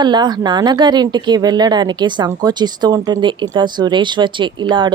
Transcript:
వాళ్ళ నాన్నగారింటికి వెళ్ళడానికి సంకోచిస్తూ ఉంటుంది. ఇక సురేష్ వచ్చి ఇలా.